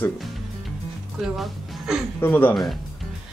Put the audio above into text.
すぐ。これは？これもダメ。